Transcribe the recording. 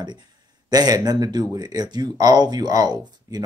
That had nothing to do with it. If you off, you off.